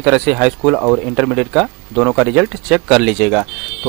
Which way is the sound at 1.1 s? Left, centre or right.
Centre.